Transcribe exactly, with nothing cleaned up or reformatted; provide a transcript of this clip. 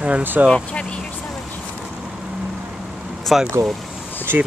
And so, Yeah, Chad, eat your sandwich. five gold. Achievement.